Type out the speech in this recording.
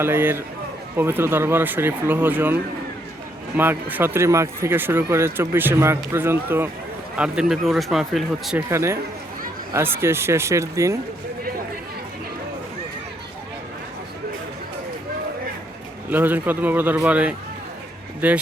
এর পবিত্র দরবার শরীফ লৌহজং মাঘ 17 মাঘ থেকে শুরু করে 24শে মাঘ পর্যন্ত 8 দিনব্যাপী উরস মাহফিল হচ্ছে এখানে। আজকে শেষের দিন। লৌহজং কদম বাবার দরবারে দেশ।